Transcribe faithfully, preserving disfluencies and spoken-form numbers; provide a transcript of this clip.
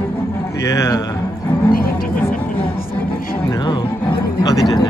Yeah. They didn't do this at the celebration. No. I mean, they Oh, they did.